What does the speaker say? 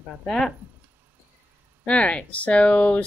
About that. All right, so